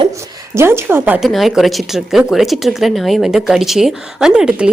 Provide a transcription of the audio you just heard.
ஜாஞ்சிவா பார்த்து நாய் குறைச்சிட்டு இருக்கு. குறைச்சிட்டு இருக்கிற நாயை வந்து கடிச்சு அந்த இடத்துல.